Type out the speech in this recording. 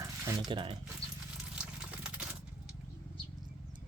อันนี้ก็ได้